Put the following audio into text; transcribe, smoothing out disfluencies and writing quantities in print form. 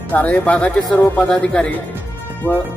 तारळे भागाचे सर्व पदाधिकारी व.